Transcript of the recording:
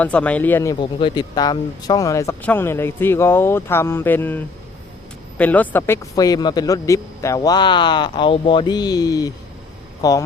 อนสมัยเรียนนี่ผมเคยติดตามช่องอะไรสักช่องเนี่ยเลยที่เขาทำเป็นรถ spec frame มาเป็นรถ drift แต่ว่าเอา body ของ